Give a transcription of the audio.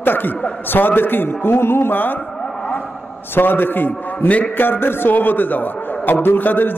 মুত্তাকি সাদেকিন, কুনু মা সাদেকিন, নেককারদের সোহবতে যাওয়া। আব্দুল কাদের।